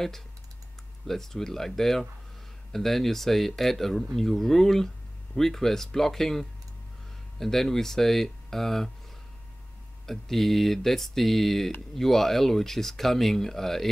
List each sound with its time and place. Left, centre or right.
1.0 s speech: centre
10.0 s speech: centre